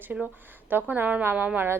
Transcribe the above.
ছিল, তখন আমার মামা মারা।